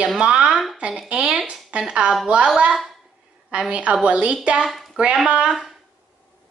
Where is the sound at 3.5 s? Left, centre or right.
Right.